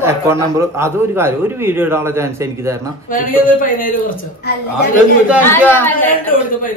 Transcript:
Account number അതൊരു കാര്യം, ഒരു വീഡിയോ ഇടാനുള്ള ചാൻസ് എനിക്ക് തരണം. വേണമെങ്കിൽ 10,000 കുറച്ചോ. എന്ത്?